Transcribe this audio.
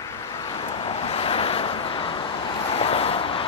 (no speech)